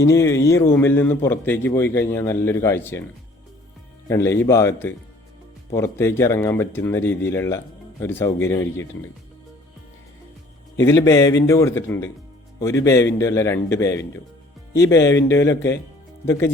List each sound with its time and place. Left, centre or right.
0.0 s a man's voice: centre
4.1 s a man's voice: centre
10.8 s a man's voice: centre
15.0 s speech: left
16.2 s a man's voice: centre